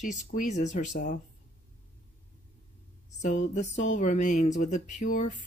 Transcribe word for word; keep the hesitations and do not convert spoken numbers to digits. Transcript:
She squeezes herself. So the soul remains with the pure.